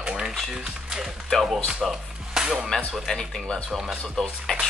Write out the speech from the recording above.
Orange juice, double stuff. We don't mess with anything less. We don't mess with those extra.